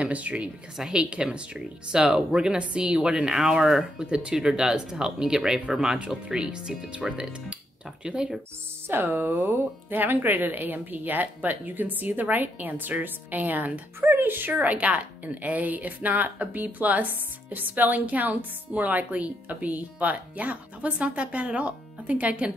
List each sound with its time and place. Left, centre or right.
0.0 s speech: right
0.9 s speech: right
5.9 s speech: right
6.3 s speech: centre
8.2 s speech: centre
8.8 s speech: right
14.5 s speech: right